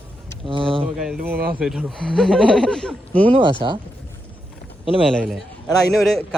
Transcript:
3 മാസമായിട്ടുള്ളൂ. 3 മാസാ? അതിന്റെ മേലായില്ലേ? എടാ, അതിനൊരു.